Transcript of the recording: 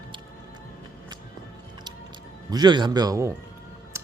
무지하게 담백하고.